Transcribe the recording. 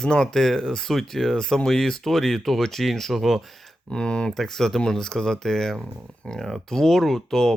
Знати суть самої історії того чи іншого, так сказати, можна сказати, твору, то.